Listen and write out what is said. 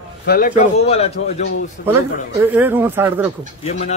फलक का वो वाला जो फलक ये साइड पे रखो। ये मना।